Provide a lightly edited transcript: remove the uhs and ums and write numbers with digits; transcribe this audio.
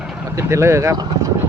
มาขึ้นเทรลเลอร์ครับ